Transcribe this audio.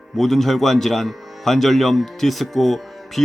모든 혈관 질환, 관절염, 디스크,